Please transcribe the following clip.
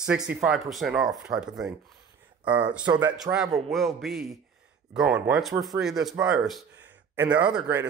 65% off type of thing. So that travel will be going once we're free of this virus. And the other greatest